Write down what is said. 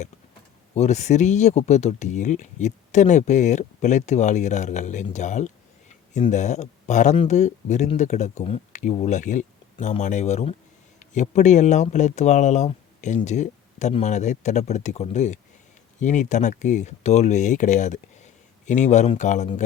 ஒரு சிறிய குப்பை தொட்டியில் இத்தனை பேர் பிழைத்து வாழ்கிறார்கள் என்றால் இந்த பரந்து விரிந்து கிடக்கும் இவ்வுலகில் நாம் அனைவரும் எப்படியெல்லாம் பிழைத்து வாழலாம் என்று தன் மனதை திடப்படுத்தி கொண்டு, இனி தனக்கு தோல்வியே கிடையாது, இனி வரும் காலங்கள்.